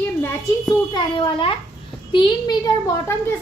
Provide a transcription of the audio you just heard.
ये matching suit रहने वाला है, 3 मीटर बॉटम के।